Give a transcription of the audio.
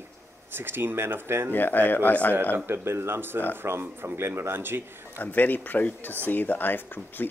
16 Men of 10. Yeah, that was Dr. Bill Lumsden from Glenmorangie. I'm very proud to say that I've completed.